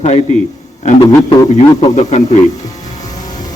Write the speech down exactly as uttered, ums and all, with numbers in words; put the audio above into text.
Society and the youth of the country.